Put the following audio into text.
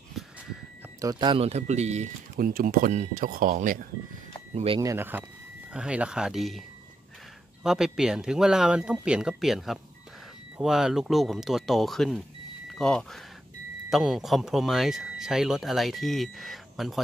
โตโยต้านนทบุรีคุณจุมพลเจ้าของเนี่ย คุณเว้งเนี่ยนะครับให้ราคาดี ว่าไปเปลี่ยนถึงเวลามันต้องเปลี่ยนก็เปลี่ยนครับ เพราะว่าลูกๆผมตัวโตขึ้น ก็ ต้อง compromise ใช้รถอะไรที่มันพอ